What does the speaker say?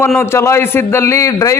ಚಲಾಯಿಸಿದ್ದಲ್ಲಿ.